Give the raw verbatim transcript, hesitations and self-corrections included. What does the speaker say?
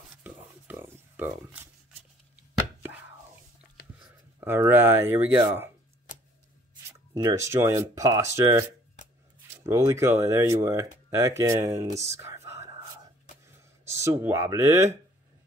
Boom, boom, boom. Bow. All right, here we go. Nurse Joy Imposter. Rolycoly, there you were. Ekans, Carvanha, Swablu.